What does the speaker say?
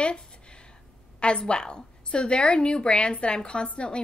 as well. So there are new brands that I'm constantly